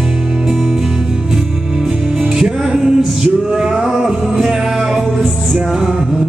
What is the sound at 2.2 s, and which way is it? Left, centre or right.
Music, centre.